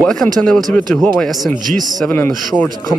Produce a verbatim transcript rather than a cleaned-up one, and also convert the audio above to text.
Welcome to N W T the Huawei Ascend G seven and a short.